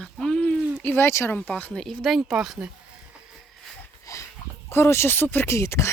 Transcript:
І вечором пахне, і вдень пахне. Коротше, супер квітка.